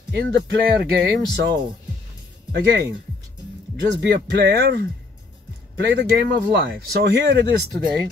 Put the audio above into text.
In the player game, so again, just be a player, play the game of life. So here it is today.